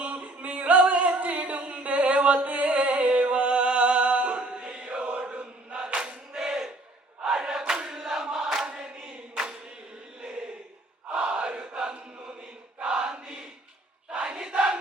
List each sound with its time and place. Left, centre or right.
0.0 s a capella: right
2.6 s music: right
6.0 s choir: centre
7.3 s battle cry: centre
7.7 s a sound: centre
8.6 s choir: right
11.3 s crowd: right
12.9 s chant: right
14.1 s battle cry: right